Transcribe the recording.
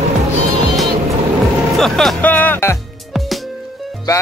Bye.